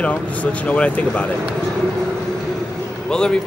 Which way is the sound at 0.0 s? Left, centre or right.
Centre.